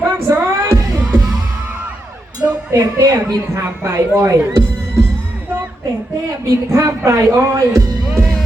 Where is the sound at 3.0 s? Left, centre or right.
Right.